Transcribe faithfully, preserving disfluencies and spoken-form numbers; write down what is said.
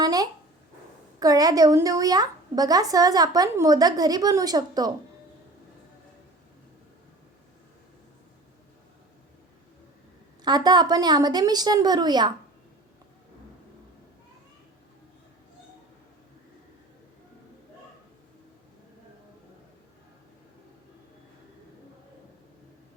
कळ्या देऊन देऊया. बघा, सहज आपण मोदक घरी बनवू शकतो. आता आपण यामध्ये मिश्रण भरूया.